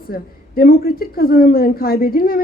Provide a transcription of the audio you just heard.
Demokratik kazanımların kaybedilmemesi.